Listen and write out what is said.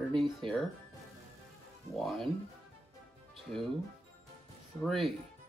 Underneath here, 1, 2, 3.